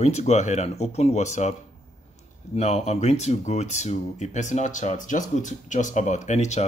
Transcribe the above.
I'm going to go ahead and open WhatsApp. Now I'm going to go to a personal chat. Just go to just about any chat.